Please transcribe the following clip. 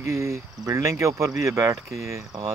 की बिल्डिंग के ऊपर भी ये बैठ के ये आवाज़।